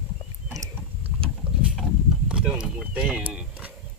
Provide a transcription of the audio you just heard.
Tuaj mus ua teb.